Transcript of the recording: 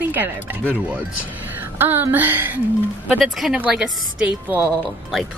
Think I've ever been. I've been once. But that's kind of like a staple, like.